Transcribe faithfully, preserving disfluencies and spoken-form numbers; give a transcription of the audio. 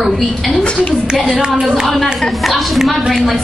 A week, and anything was getting it on doesn't automatically flash into my brain like.